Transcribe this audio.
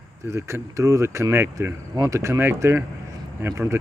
Through the connector, on the connector, and from the